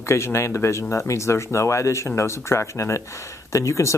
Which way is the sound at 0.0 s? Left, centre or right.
Left.